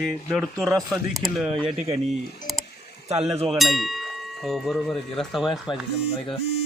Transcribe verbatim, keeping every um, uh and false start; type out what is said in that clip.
धड तो रस्ता देखील अ, या ठिकाणी चालण्याजोगा नाही. हो, बरोबर आहे की रस्ता व्हायच पाहिजे का मग.